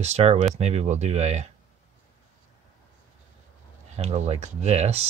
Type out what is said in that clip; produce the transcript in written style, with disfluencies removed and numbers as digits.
To start with, maybe we'll do a handle like this.